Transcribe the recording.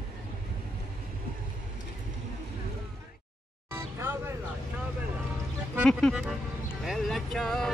Ciao bella, ciao bella. Bella ciao.